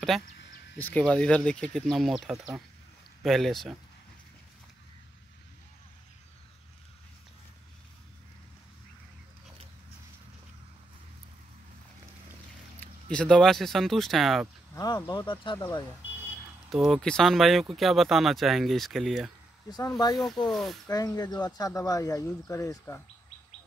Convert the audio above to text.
इसके बाद इधर देखिए कितना मोथा था पहले से। इस दवा से संतुष्ट हैं आप? हाँ, बहुत अच्छा दवाई है। तो किसान भाइयों को क्या बताना चाहेंगे इसके लिए? किसान भाइयों को कहेंगे जो अच्छा दवाई है यूज करें इसका।